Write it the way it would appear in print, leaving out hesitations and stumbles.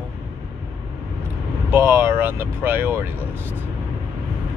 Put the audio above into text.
bar on the priority list.